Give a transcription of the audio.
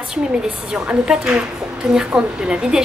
Assumer mes décisions, à ne pas tenir compte de la vie des